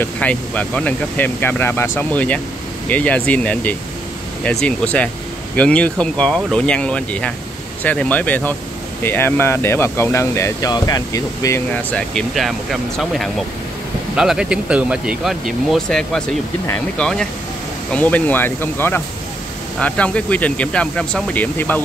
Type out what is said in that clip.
Được thay và có nâng cấp thêm camera 360 nhé. Ghế da zin này anh chị, da zin của xe gần như không có độ nhăn luôn anh chị ha. Xe thì mới về thôi, thì em để vào cầu nâng để cho các anh kỹ thuật viên sẽ kiểm tra 160 hạng mục. Đó là cái chứng từ mà chỉ có anh chị mua xe qua sử dụng chính hãng mới có nhé, còn mua bên ngoài thì không có đâu. Trong cái quy trình kiểm tra 160 điểm thì bao